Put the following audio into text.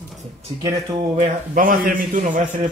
Sí. Si quieres tú ves. Vamos a hacer mi turno, voy a hacer el